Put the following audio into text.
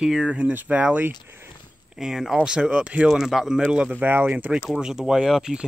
Here in this valley, and also uphill in about the middle of the valley and 3/4 of the way up, you can